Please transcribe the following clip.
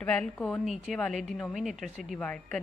12 को नीचे वाले डिनोमिनेटर से डिवाइड करना।